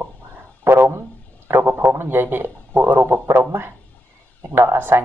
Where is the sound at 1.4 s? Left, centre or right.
Right.